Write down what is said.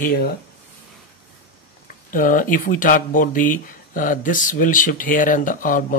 Here, if we talk about the this will shift here and the all.